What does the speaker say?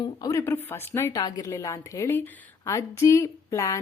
ಅವರಿಬ್ರು first night ಆಗಿರ್ಲಿಲ್ಲ ಅಂತ ಹೇಳಿ ಅಜ್ಜಿ ಪ್ಲಾನ್.